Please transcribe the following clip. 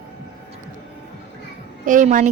এই।